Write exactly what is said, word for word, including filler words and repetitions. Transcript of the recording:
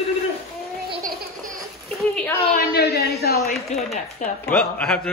Oh, I know Daddy's always doing that stuff, huh? Well, I have to.